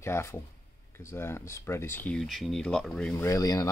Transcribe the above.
Careful, because the spread is huge. You need a lot of room really in an